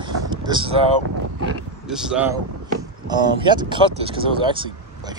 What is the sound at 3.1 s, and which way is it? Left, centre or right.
Speech, centre.